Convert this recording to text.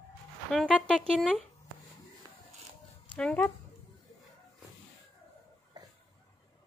Angkat kakinya. Angkat.